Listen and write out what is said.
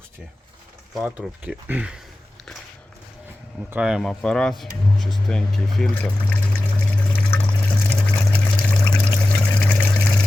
Патрубки. Вмикаємо апарат, чистенький фільтр.